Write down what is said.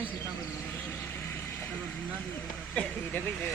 এটা কইছে।